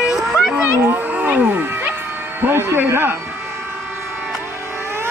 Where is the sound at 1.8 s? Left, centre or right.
Right.